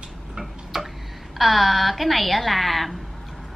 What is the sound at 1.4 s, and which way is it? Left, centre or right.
A woman's voice, centre.